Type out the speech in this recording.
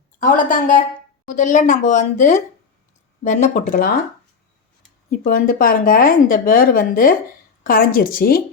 அவ்வளோதாங்க. முதல்ல நம்ம வந்து வெண்ணெய் போட்டுக்கலாம். இப்போ வந்து பாருங்கள், இந்த பேர் வந்து கரைஞ்சிருச்சு.